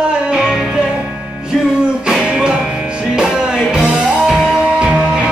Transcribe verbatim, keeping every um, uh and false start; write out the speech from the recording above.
置いて勇気はしないから。